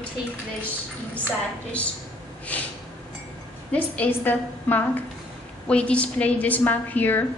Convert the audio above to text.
Take this inside this. This is the mark. We display this mark here.